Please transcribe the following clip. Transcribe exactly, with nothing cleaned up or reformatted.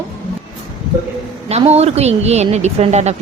நம்ம ஊருக்கும் இங்கேயும் என்ன டிஃப்ரெண்டான.